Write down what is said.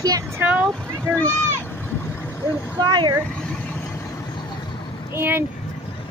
Can't tell, there's a fire, and.